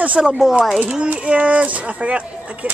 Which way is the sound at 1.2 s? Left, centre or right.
Right.